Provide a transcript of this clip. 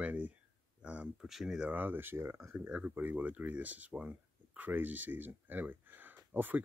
Many porcini there are this year. I think everybody will agree this is one crazy season. Anyway, off we